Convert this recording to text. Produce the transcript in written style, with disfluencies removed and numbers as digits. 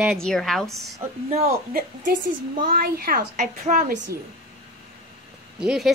Your house? Oh, no, this is my house. I promise you. You.